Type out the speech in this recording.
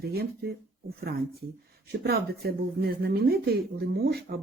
Підприємстві у Франції. Щоправда, це був не знаменитий Лимож.